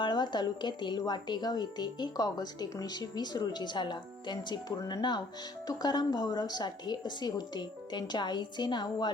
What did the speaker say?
वाळवा तालुक्यातील वाटेगाव येथे 1 ऑगस्ट 1920 रोजी झाला. त्यांचे पूर्ण नाव तुकाराम भाऊराव साठे असे होते. त्यांच्या आईचे नाव.